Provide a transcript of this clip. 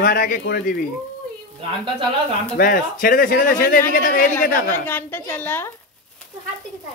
আগে করে দিবি। গানটা চালা, গানটা। ব্যাস, ছেড়ে দে, ছেড়ে দে, ছেড়ে দে, এদিকে তাকা, এদিকে তাকা। গানটা চালা। হাত দিকে।